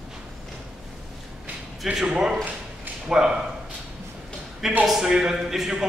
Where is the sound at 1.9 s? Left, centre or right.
Centre.